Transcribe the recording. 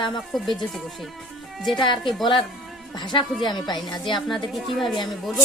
আমার খুব বেজ্জতি করছে, যেটা আর কি বলার ভাষা খুঁজে আমি পাই না যে আপনাদেরকে কিভাবে আমি বলবো।